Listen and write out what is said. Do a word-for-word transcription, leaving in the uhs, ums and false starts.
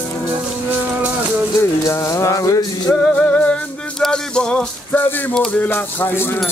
Servi bon, servi mauvais la caille.